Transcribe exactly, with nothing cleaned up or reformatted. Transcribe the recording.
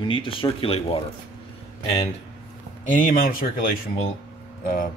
You need to circulate water, and any amount of circulation will uh,